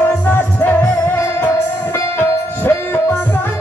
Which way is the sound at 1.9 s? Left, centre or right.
Left.